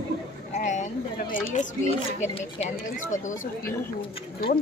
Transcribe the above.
And there are various ways you can make candles. For those of you who don't